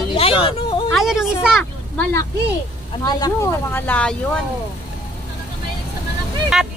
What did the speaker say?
Ayun, oo. Ayun ang isa. Malaki. Ang lalaki ng mga lion. At